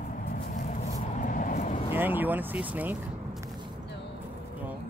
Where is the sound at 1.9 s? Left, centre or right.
Centre.